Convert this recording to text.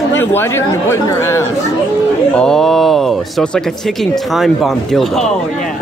You light it and you put it in your ass. Oh, so it's like a ticking time bomb dildo. Oh, yeah.